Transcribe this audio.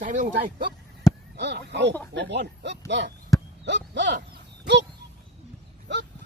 ใจไม่ต้องใจฮึบ เอาหัวบอลฮึบมา ฮึบมาลุก ฮึบ